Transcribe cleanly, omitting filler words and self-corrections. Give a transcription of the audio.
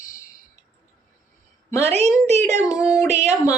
மறைந்திட மூடிய.